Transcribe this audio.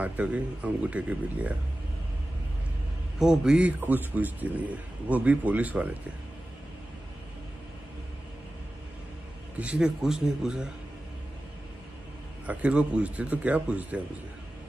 हाथों के अंगूठे के भी लिया। वो भी कुछ पूछती नहीं है, वो भी पुलिस वाले थे। किसी ने कुछ नहीं पूछा। आखिर वो पूछते तो क्या पूछते हमसे?